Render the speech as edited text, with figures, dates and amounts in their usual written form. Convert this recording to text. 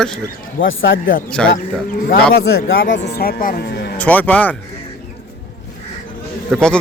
বয়স 4 দাঁত। 4 দাঁত। গাব আছে, গাব আছে, 6 পার হয়েছে। 6 পার। তো কত?